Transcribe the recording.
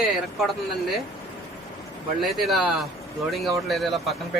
ఇరక్కొడుతుందండి. బళ్ళు అయితే ఇలా లోడింగ్ అవ్వట్లేదు, ఇలా పక్కన.